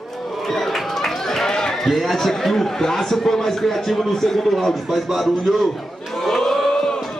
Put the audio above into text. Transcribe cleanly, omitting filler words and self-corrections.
Quem acha que o Cássio foi mais criativo no segundo round, faz barulho.